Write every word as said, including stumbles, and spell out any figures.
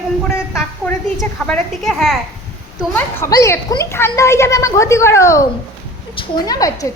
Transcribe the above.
এরকম করে তাক করে দিয়েছে খাবারের দিকে। হ্যাঁ, তোমার খাবার এক্ষুনি ঠান্ডা হয়ে যাবে, আমার ঘটি গরম ছোনা বাচ্চা।